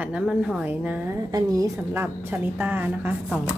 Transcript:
น้ำมันหอยนะ อันนี้สำหรับชาลิต้านะคะ2